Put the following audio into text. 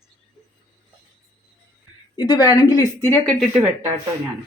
ഇത് വേണമെങ്കിൽ ഇസ്തിരിയൊക്കെ ഇട്ടിട്ട് വെട്ടാട്ടോ ഞാൻ.